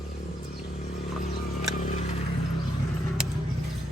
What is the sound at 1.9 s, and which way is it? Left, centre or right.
Vehicle, left.